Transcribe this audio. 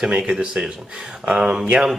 To make a decision. Я вам